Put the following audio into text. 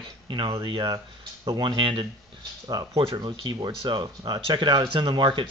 You know, the one-handed portrait mode keyboard. So check it out. It's in the market.